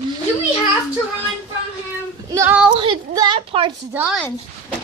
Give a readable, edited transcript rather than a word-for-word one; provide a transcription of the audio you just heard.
Do we have to run from him? No, that part's done.